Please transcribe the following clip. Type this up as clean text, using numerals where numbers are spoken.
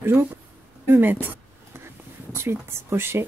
Je vais mettre ensuite crochet.